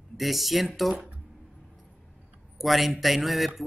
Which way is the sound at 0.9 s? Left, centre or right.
Right.